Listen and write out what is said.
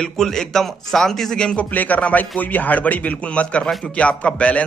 बिल्कुल एकदम शांति से गेम को प्ले करना भाई, कोई भी हड़बड़ी बिल्कुल मत करना, क्योंकि आपका बैलेंस।